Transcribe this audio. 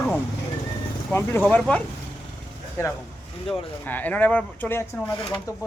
Complete হবার পর এরকম। হ্যাঁ, এনারা এবার চলে যাচ্ছেন ওনাদের গন্তব্য।